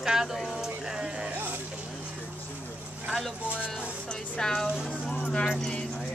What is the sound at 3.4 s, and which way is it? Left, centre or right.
Speech, right.